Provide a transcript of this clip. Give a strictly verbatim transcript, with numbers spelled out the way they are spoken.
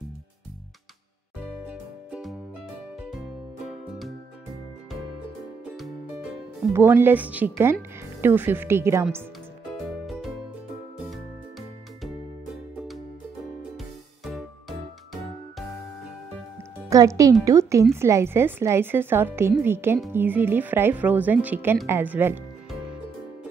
Boneless chicken two hundred fifty grams. Cut into thin slices. Slices are thin, we can easily fry frozen chicken as well.